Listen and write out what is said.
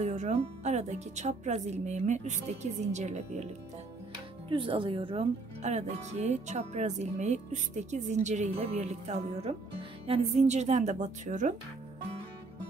Alıyorum. Aradaki çapraz ilmeğimi üstteki zincirle birlikte. Düz alıyorum. Aradaki çapraz ilmeği üstteki zinciriyle birlikte alıyorum. Yani zincirden de batıyorum.